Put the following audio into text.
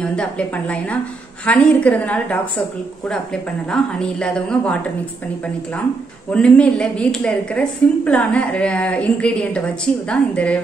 வந்து அப்ளை பண்ணலாம். ஏன்னா ஹனி இருக்கிறதுனால டார்க் சர்க்கிள் கூட அப்ளை பண்ணலாம். ஹனி இல்லாதவங்க வாட்டர் மிக்ஸ் பண்ணி பண்ணிக்கலாம். ஒண்ணுமே இல்லை, வீட்டில் இருக்கிற சிம்பிளான இன்கிரீடியண்ட்டை வச்சு தான் இந்த